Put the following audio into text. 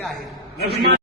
आहे.